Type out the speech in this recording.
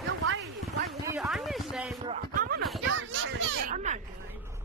No, why? Dude, I'm just saying, bro. I'm gonna I'm not good.